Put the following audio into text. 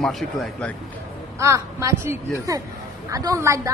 Matric like? Ah, matric. Yes. I don't like that.